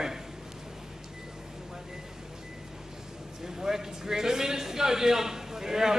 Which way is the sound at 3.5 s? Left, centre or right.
Centre.